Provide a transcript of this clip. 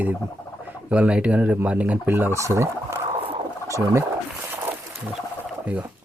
ఇది ఇవాళ నైట్ కానీ రేపు మార్నింగ్ కానీ పిల్ల వస్తుంది. చూడండి, ఇగో.